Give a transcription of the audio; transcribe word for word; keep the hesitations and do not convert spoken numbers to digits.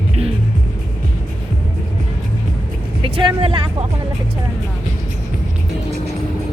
Picturean mo na lang ako. Ako na lang picturean mo.